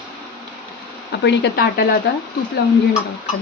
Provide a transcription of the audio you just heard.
आपण एका ताटाला आता तूप लावून घेणार आहोत खाली.